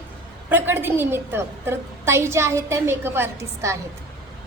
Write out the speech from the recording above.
प्रकट दिन निमित्त. तर ताई ज्या आहेत त्या मेकअप आर्टिस्ट आहेत.